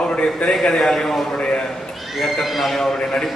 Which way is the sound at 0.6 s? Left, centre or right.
Centre.